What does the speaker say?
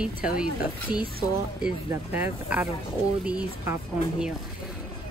Let me tell you, the sea salt is the best out of all these popcorn here.